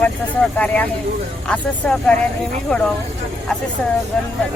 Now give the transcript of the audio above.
सर्वांचं सहकार्य आहे. असंच सहकार्य नेहमी घडवावं असे.